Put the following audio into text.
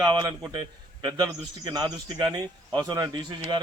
కావాలనుకుంటే పెద్దల దృష్టికి, నా దృష్టికి కానీ, అవసరమైన డీసీసీ గారు.